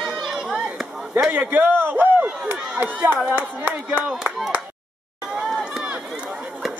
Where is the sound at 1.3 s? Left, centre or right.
Right.